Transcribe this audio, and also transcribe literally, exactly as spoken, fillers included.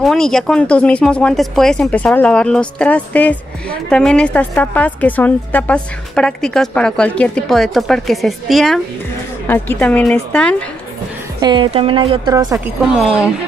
Y ya con tus mismos guantes puedes empezar a lavar los trastes. También estas tapas, que son tapas prácticas para cualquier tipo de topper que se estira. Aquí también están. Eh, también hay otros aquí como